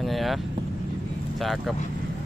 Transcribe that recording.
Ya, cakep.